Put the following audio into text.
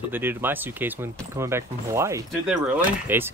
What they did to my suitcase when coming back from Hawaii. Did they really? Basically.